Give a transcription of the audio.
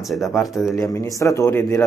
Da parte degli amministratori e della